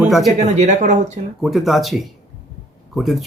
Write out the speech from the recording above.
কেন জেরা করা হচ্ছে না? কোর্টে তো আছেই, কোর্টে।